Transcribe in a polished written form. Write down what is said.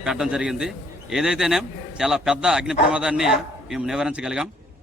పెట్టడం జరిగింది. ఏదైతేనే చాలా పెద్ద అగ్ని ప్రమాదాన్ని మేము నివారించగలిగాం.